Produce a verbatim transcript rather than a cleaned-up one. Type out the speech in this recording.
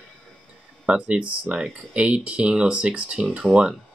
But it's like eighteen or sixteen to one.